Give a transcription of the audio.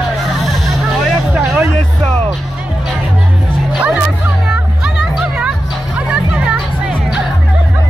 Oh yes, sir. Oh yes, sir.